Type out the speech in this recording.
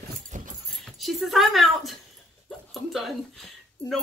She says, I'm out. I'm done. No.